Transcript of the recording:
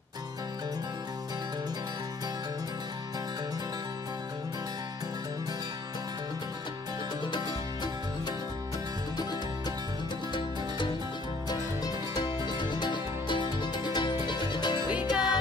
We got.